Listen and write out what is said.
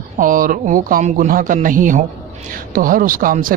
और वो काम गुनाह का नहीं हो, तो हर उस काम से।